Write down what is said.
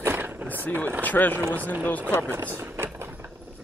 Let's see what treasure was in those carpets.